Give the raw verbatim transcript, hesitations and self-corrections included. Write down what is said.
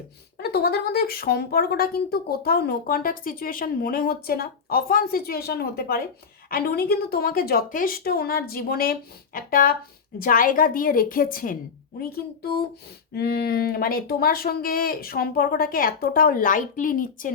মানে তোমাদের মধ্যে সম্পর্কটা কিন্তু কোথাও no contact situation মনে হচ্ছে না, of on situation হতে পারে। অ্যান্ড উনি কিন্তু তোমাকে যথেষ্ট ওনার জীবনে একটা জায়গা দিয়ে রেখেছেন। উনি কিন্তু মানে তোমার সঙ্গে সম্পর্কটাকে এতটাও লাইটলি নিচ্ছেন।